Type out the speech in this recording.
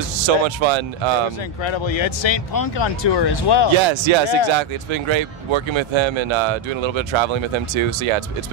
So much fun. It was incredible. You had Saint Punk on tour as well. Yes, exactly. It's been great working with him and doing a little bit of traveling with him too. So yeah, it's